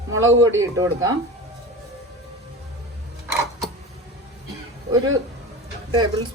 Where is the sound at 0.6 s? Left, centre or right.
Centre.